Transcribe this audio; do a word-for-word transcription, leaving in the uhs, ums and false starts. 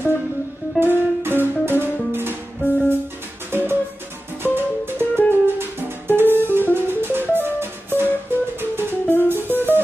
(no speech)